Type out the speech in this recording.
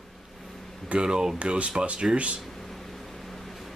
Good old Ghostbusters.